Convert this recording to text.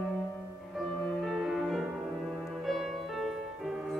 (no speech)